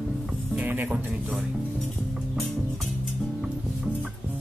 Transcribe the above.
e nei contenitori.